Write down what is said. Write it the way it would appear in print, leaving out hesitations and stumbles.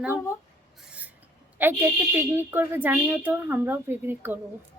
এই কে কে পিকনিক করবে জানিও তো, আমরাও পিকনিক করবো।